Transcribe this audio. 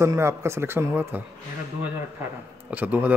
सन में आपका सिलेक्शन हुआ था? मेरा 2018। अच्छा, 2000।